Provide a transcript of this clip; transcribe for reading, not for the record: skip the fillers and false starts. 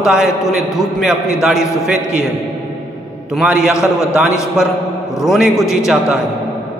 है तूने धूप में अपनी दाढ़ी सफ़ेद की है। तुम्हारी अक़ल व दानिश पर रोने को जी चाहता है।